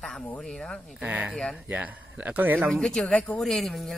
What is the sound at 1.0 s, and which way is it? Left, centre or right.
Speech, right.